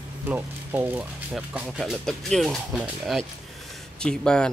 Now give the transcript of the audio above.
នោះពងសម្រាប់កង់ធាក់លើទឹកយើងបាទអាចជិះបាន។